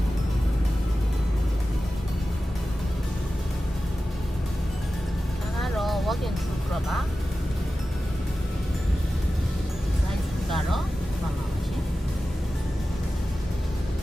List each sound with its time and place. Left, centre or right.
5.5 s music: centre